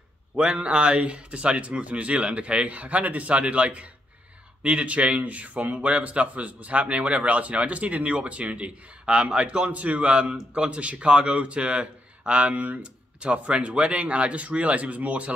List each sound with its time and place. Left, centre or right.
0.4 s a man's voice: right
12.5 s speech: right
13.2 s a man's voice: right